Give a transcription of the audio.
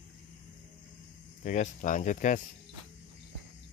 Oke guys, lanjut guys.